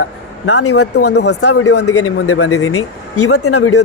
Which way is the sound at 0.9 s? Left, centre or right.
Left.